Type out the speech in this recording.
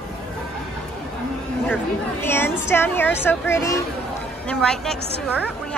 Her fins down here are so pretty. And then right next to her, we